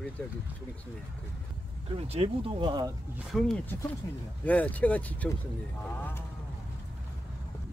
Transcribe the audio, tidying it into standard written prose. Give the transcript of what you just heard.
우리 저기 종친에. 그러면 제부도가 이 성이 집성촌이세요? 예, 제가 집성촌이에요. 아.